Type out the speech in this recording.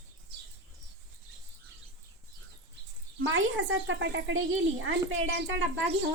माई हसत कपाटाकडे गेली आणि पेढ्यांचा डब्बा घेऊन.